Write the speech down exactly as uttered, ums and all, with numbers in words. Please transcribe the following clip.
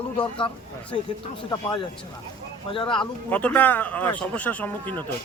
আলু দরকার, সেই ক্ষেত্রেও সেটা পাওয়া যাচ্ছে না বাজারে আলু। কতটা আহ, সমস্যার সম্মুখীন হতে হচ্ছে?